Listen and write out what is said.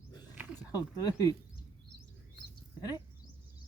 चावतोय. अरे.